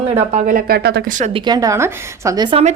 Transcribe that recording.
ഇടാം പകലൊക്കെ ആയിട്ട്, അതൊക്കെ ശ്രദ്ധിക്കേണ്ടതാണ്. സന്ധ്യാസമയത്ത്.